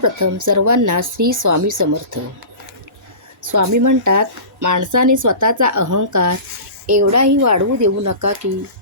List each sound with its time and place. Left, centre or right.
0.0 s speech: right
3.4 s speech: right